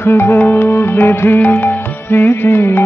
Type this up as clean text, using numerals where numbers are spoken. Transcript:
বিধি প্রীতি।